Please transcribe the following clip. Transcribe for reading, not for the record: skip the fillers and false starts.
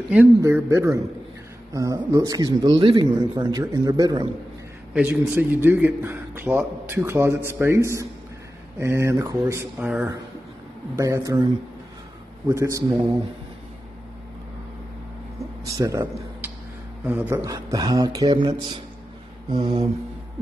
In their bedroom. Excuse me, the living room furniture in their bedroom. As you can see, you do get two closet space, and of course our bathroom with its normal setup. The high cabinets.